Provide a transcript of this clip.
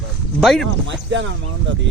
బయట మధ్యాహ్నం ఉంది.